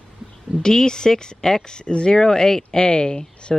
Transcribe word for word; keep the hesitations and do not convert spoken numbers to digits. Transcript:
D six X zero eight A. So